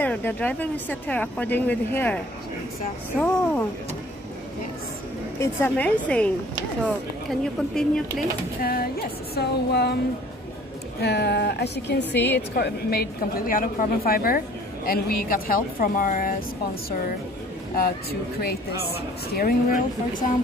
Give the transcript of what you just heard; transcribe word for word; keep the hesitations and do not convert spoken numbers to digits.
The driver will sit here according with here. Exactly. So Yes. it's amazing. So can you continue, please? Uh, yes. So um, uh, as you can see, it's made completely out of carbon fiber, and we got help from our uh, sponsor uh, to create this steering wheel, for example.